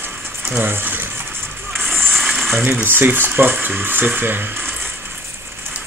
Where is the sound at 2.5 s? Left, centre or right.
Right.